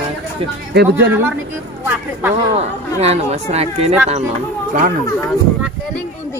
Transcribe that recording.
Oke, betul niku. Niki pabrik. Oh, nganu Mas, Sragene Tanon. Tanon. Sragene pundi?